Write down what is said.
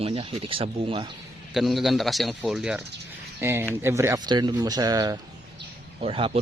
Niya, hitik sa bunga. Ganun gaganda kasi ang foliar. And every afternoon mo siya or hapon.